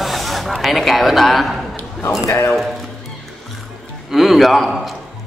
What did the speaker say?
Thấy nó cay quá ta. Không cay đâu. Ừ, giòn.